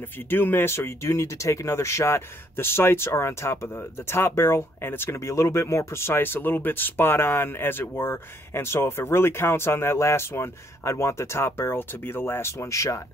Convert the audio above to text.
If you do miss or you do need to take another shot, the sights are on top of the top barrel, and it's going to be a little bit more precise, a little bit spot on, as it were. And so if it really counts on that last one, I'd want the top barrel to be the last one shot.